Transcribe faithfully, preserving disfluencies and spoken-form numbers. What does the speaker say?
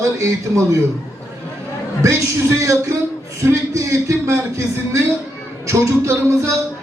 Eğitim alıyor. beş yüze yakın sürekli eğitim merkezinde çocuklarımıza.